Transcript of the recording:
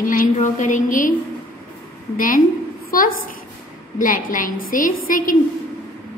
Line draw करेंगे, then first black line से second.